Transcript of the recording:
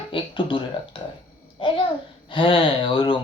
একটু দূরে রাখতে হয়। হ্যাঁ, ওইরকম।